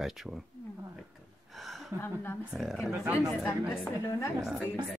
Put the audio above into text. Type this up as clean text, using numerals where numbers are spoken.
በጣም እናመሰግናለን። በጣም ደስ ብሎናል።